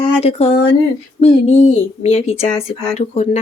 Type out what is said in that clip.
ทุกคน มื้อนี้เมียพี่จ้าสิพาทุกคนนะ